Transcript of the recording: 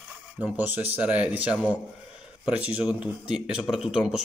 Non posso essere, diciamo, preciso con tutti e soprattutto non posso.